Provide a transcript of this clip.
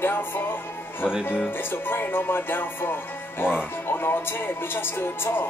Downfall. What they do? They still praying on my downfall. Why? On all 10, bitch, I stood tall.